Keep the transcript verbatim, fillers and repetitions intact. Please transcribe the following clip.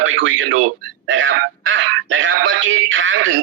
ไปคุยกันดูนะครับอ่ะนะครับเมื่อกี้ค้างถึง